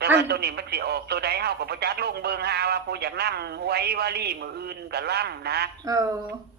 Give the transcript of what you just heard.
แต่ว่าตัวนี้มันสิออกตัวใดเฮาก็บ่จักลงเบิ่งหาว่าผู้อยากนำหวยวาลีมื้ออื่นก็ล่ำนะ เออ